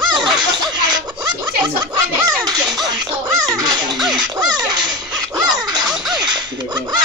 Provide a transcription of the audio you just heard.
10块哦，1000块呢，这样简单车会去那了，裤脚。